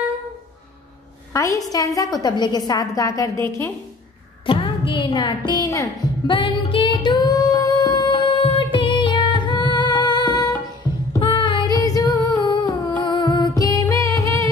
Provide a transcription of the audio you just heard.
आइए स्टैंजा को तबले के साथ गाकर देखें। धागे ना तीन बन के टूटे यहाँ आरज़ू के महल।